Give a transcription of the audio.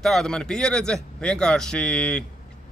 Tāda mana pieredze, vienkārši.